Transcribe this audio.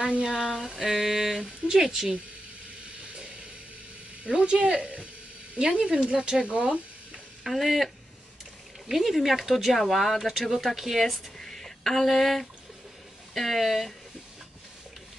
Dzieci. Ludzie, ja nie wiem dlaczego, ale ja nie wiem, jak to działa, dlaczego tak jest, ale.